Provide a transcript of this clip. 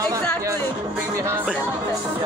Exactly. Yeah, bring me home.